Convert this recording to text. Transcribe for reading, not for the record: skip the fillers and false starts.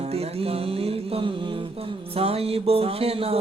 Deepam Sai భవిష్యనా.